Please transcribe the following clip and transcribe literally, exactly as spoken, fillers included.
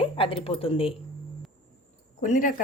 అదిరిపోతుంది. కొన్ని రకాల.